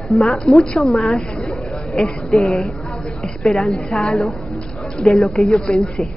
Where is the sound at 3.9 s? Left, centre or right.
Centre.